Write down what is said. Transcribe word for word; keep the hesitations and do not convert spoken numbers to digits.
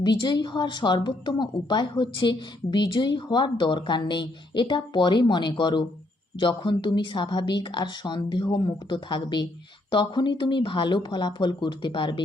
বিজয়ী হওয়ার সর্বোত্তম উপায় হচ্ছে বিজয়ী হওয়ার দরকার নেই, এটা পরে মনে করো। যখন তুমি স্বাভাবিক আর সন্দেহ মুক্ত থাকবে, তখনই তুমি ভালো ফলাফল করতে পারবে।